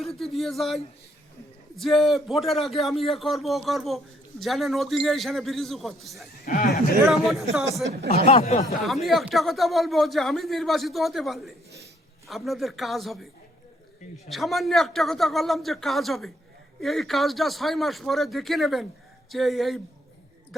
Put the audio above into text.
দিয়ে যায় যে ভোটের আগে আমি এ করবো ও করবো, যেন নদী নেই সেখানে ব্রিজও করতে চাই, এরকম নেতা আছে। আমি একটা কথা বলবো যে আমি নির্বাচিত হতে পারলে আপনাদের কাজ হবে। সামান্য একটা কথা বললাম যে কাজ হবে, এই কাজটা 6 মাস পরে দেখে নেবেন যে এই।